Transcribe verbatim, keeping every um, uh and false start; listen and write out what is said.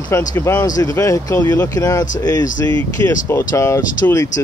Pentagon Barnsley. The vehicle you're looking at is the Kia Sportage two litre.